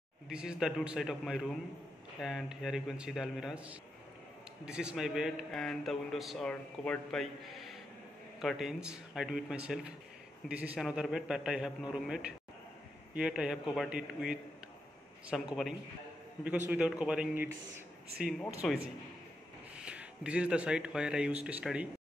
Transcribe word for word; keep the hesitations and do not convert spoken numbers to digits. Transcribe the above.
This is the door side of my room, and here you can see the almirahs. This is my bed, and the windows are covered by curtains. I do it myself. This is another bed, but I have no roommate. Yet I have covered it with some covering, because without covering it's see not so easy. This is the site where I used to study.